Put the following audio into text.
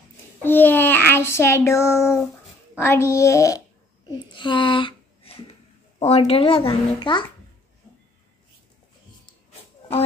ये है eye shadow और ये है पाउडर लगाने का। और।